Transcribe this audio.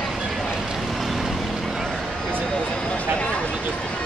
Was it heavy or was it just?